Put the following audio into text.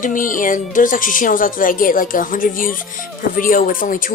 To me, and there's actually channels out there that get like 100 views per video with only 2.